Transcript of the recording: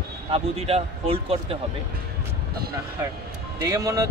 তাঁবু দুইটা হোল্ড করতে হবে। আপনার দেখে মনে।